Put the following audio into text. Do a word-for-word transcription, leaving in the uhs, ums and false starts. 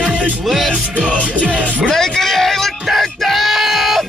Let's go. Breken die hele tent af!